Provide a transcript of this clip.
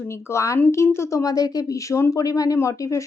গান কিন্তু তোমাদেরকে ভীষণ পরিমাণে মোটিভেশন।